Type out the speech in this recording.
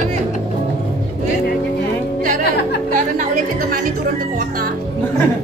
Cara nak oleh Kintamani turun ke kota.